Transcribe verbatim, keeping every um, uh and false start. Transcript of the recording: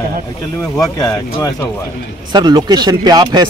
Actually में हुआ क्या है, क्यों ऐसा हुआ है? सर, लोकेशन पे आप है।